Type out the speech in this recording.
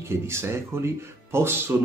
Di secoli possono.